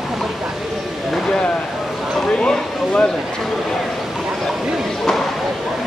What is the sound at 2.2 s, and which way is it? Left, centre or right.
Speech, centre.